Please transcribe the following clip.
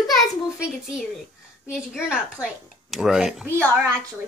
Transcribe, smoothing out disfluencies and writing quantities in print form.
You guys will think it's easy because you're not playing it. Right. We are actually.